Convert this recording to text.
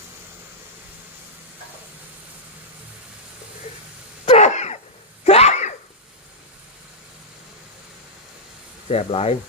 แซ่บหลาย